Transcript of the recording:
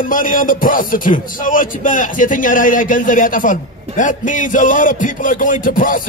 Money on the prostitutes. ሰዎች በሴተኛ አዳሪ ላይ ገንዘብ ያጠፋሉ። That means a lot of people are going to prostitutes.